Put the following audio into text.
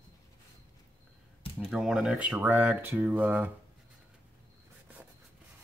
You're going to want an extra rag to